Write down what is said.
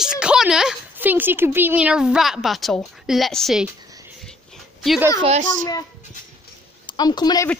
Connor thinks he can beat me in a rap battle. Let's see. You go first. I'm coming over.